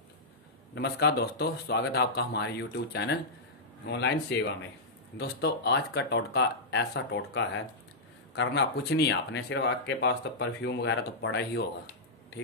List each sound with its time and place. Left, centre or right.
0.7 s speech: left